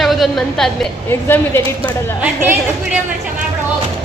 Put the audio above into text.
ಆಗೋದು ಒಂದು ಮಂತ್ ಆದ್ಮೇಲೆ. ಎಕ್ಸಾಮ್ ಇದೆ, ಎಡಿಟ್ ಮಾಡಲ್ಲ. ವಿಡಿಯೋ ಮಾಡ್ಸ ಮಾಡ್ಬಿಡ ಹೋಗು.